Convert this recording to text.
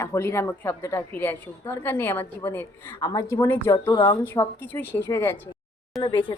হোলি নামক শব্দটা ফিরে আসুক, দরকার নেই আমার জীবনের। আমার জীবনে যত রং সব কিছুই শেষ হয়ে গেছে। বেঁচে।